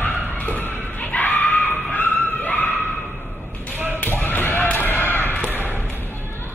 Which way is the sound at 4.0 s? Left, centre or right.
Left.